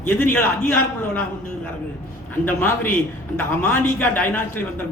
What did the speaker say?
எதிரிகள் அதிகாரம் உள்ளவர்களாக வந்துகிறார்கள். அந்த மாதிரி அந்த அமாலிகா டைனாஸ்டியில் வந்த.